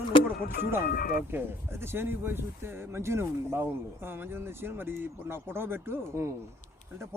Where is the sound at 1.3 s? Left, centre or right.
Right.